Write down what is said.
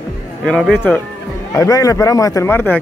Ya no has visto. Ahí ve, le esperamos hasta el martes.